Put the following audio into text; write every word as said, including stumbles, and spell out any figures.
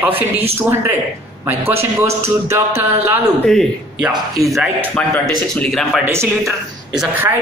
Option D is two hundred. My question goes to Doctor Lalu. A. Yeah, he's right. one twenty-six milligram per deciliter is a correct.